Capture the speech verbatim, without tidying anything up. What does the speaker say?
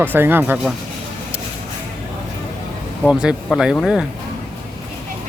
ใส่งามคักว่ะ ออมใส่ปลาไหลบ้างเด้อ